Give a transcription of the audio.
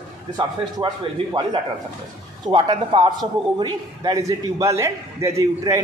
The surface towards pelvic wall is lateral surface. So what are the parts of ovary? That is a tubal end, there is a uterine.